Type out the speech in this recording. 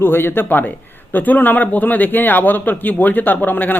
হয়ে যেতে পারে। তো চলুন আমরা প্রথমে দেখে নিই আবহাওয়া দপ্তর কী বলছে, তারপর আমরা এখানে।